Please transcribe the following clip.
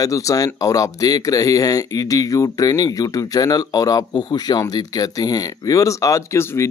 हुसैन और आप देख रहे हैं EDU training YouTube channel और आपको खुश आमदीद कहते हैं। व्यूअर्स, आज के इस।